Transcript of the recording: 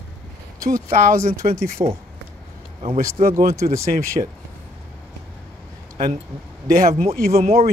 2024, and we're still going through the same shit. And they have even more.